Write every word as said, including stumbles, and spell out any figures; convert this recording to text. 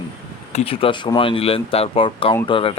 কিছুটা সময় নিলেন, তারপর কাউন্টার।